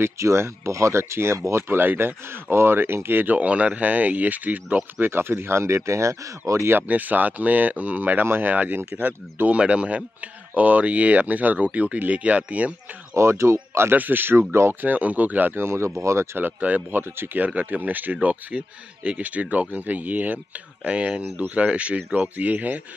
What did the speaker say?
जो है बहुत अच्छी हैं, बहुत पोलाइट है और इनके जो ऑनर हैं ये स्ट्रीट डॉग्स पे काफ़ी ध्यान देते हैं। और ये अपने साथ में मैडम हैं, आज इनके साथ दो मैडम हैं और ये अपने साथ रोटी वोटी लेके आती हैं और जो other street dogs हैं उनको खिलाती हैं। मुझे बहुत अच्छा लगता है, बहुत अच्छी केयर करती है अपने स्ट्रीट डॉग्स की। एक स्ट्रीट डॉग्स इनका ये है एंड दूसरा स्ट्रीट डॉग्स ये है।